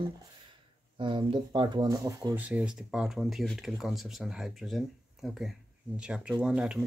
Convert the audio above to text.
The part 1, of course, is the part 1, theoretical concepts on hydrogen. Okay, in chapter 1, atomic